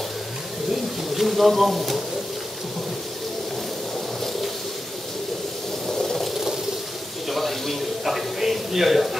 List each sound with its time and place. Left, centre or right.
1.1 s speech: centre
5.9 s a sound: centre
8.1 s speech: centre